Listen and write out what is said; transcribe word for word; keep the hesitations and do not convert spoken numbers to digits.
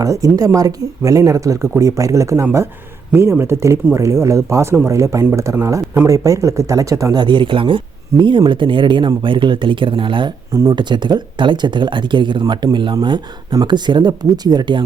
இந்த மாதிரி வெள்ளை நிறத்தில் இருக்கக்கூடிய பயிர்களுக்கு நம்ம மீன் அமிலத்தை தெளிப்பு முறையிலையோ அல்லது பாசன முறையிலையோ பயன்படுத்துறதுனால நம்முடைய பயிர்களுக்கு தழைச்சத்தை வந்து அதிகரிக்கலாங்க. மீன் அமிலத்தை நேரடியாக நம்ம பயிர்களை தெளிக்கிறதுனால நுண்ணூட்டச்சத்துக்கள், தழைச்சத்துக்கள் அதிகரிக்கிறது மட்டும் இல்லாமல் நமக்கு சிறந்த பூச்சி விரட்டியாக.